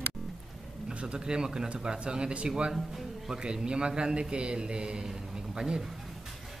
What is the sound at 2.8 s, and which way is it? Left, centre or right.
Music, centre.